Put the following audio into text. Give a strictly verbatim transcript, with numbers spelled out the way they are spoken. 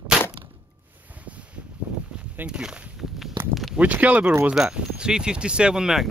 Thank you. Which caliber was that? three fifty-seven Magnum.